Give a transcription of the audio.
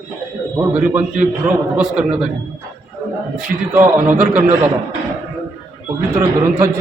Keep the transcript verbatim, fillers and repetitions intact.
गोरगरिबांची घरं उद्ध्वस्त करण्यात आली, मशिदीचा अनादर करण्यात आला, पवित्र ग्रंथाची.